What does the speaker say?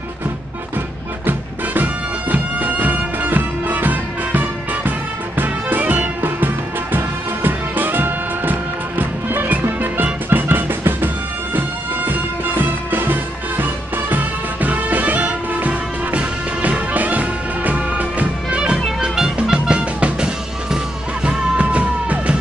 (no speech)